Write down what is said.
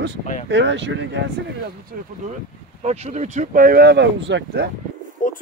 Evren şöyle gelsene biraz bu tarafa doğru. Bak şurada bir Türk bayrağı var uzakta. O